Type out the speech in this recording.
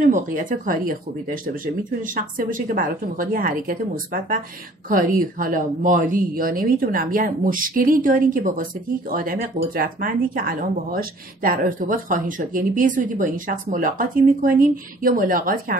موقعیت کاری خوبی داشته باشه، می‌تونه شخصی باشه که براتون می‌خواد یه حرکت مثبت و کاری، حالا مالی یا نمی‌دونم یه مشکلی دارین که با واسطه یک آدم قدرتمندی که الان باهاش در ارتباط خواهید شد، یعنی به زودی با این شخص ملاقاتی می‌کنین یا ملاقات.